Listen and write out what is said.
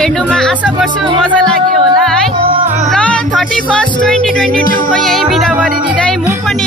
हेर्नुमा आशा गर्छु मजा लाग्यो होला है। र 31st 2022को यहीँ बिदा गरिदिँदै म पनि।